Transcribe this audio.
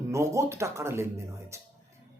নগদ টাকার লেনদেন হয়েছে।